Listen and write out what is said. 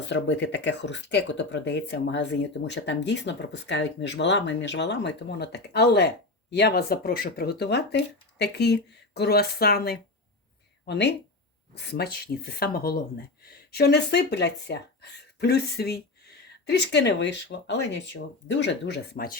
Зробити таке хрустке, як ото продається в магазині, тому що там дійсно пропускають між валами, тому воно таке. Але я вас запрошую приготувати такі круасани. Вони смачні, це саме головне. Що не сипляться, плюс свій. Трішки не вийшло, але нічого, дуже-дуже смачно.